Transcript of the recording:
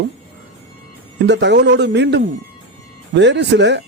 இந்த தகவலோடு மீண்டும் வேறு சில